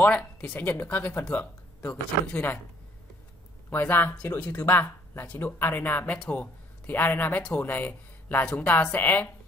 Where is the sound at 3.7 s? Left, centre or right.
Left.